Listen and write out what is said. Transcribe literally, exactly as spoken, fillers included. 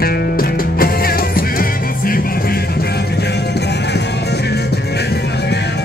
Eu sigo, sigo a vida caminhando para norte. Em lua de mel.